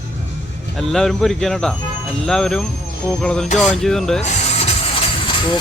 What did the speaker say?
എല്ലാവരും പൊരിക്കാനട്ടാ. എല്ലാവരും പൂക്കളത്തിന് ജോയിൻ ചെയ്തിട്ടുണ്ട്.